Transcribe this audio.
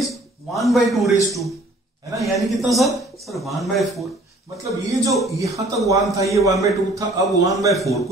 1 by 2 raise to, है ना, यानी कितना सर? सर 1/4। मतलब ये जो यहां तक 1 था, ये 1/2 था, अब 1/4।